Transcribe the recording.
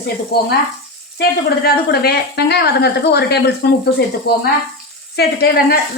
சேர்த்துக்கோங்க. சேர்த்து கொடுத்துட்டு அது கூடவே வெங்காயம் வதங்கிறதுக்கு 1 டேபிள் ஸ்பூன் உப்பு சேர்த்துக்கோங்க. சேர்த்துட்டு.